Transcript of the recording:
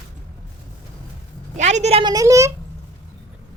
ಯಾರಿದ್ದೀರಾ ಮನೇಲಿ?